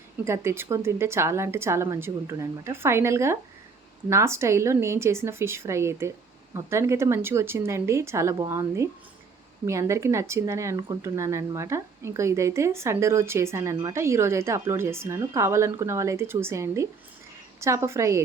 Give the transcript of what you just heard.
ఇంకా తెచ్చుకొని తింటే చాలా అంటే చాలా మంచిగా ఉంటుంది అనమాట. ఫైనల్గా నా స్టైల్లో నేను చేసిన ఫిష్ ఫ్రై అయితే మొత్తానికైతే మంచిగా వచ్చిందండి, చాలా బాగుంది. మీ అందరికీ నచ్చిందని అనుకుంటున్నాను అనమాట. ఇంకా ఇదైతే సండే రోజు చేశాను అనమాట. ఈ రోజు అయితే అప్లోడ్ చేస్తున్నాను. కావాలనుకున్న వాళ్ళైతే చూసేయండి చేప ఫ్రై.